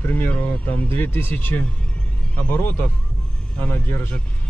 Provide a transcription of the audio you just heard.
К примеру, там 2000 оборотов она держит.